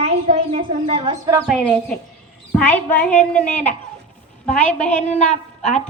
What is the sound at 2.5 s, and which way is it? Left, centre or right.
A woman's voice, centre.